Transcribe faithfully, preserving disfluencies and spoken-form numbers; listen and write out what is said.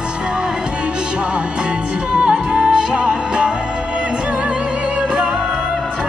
ชาตินี้ ชาติ ชาติไหน ชาติไหน ใจ รักเธ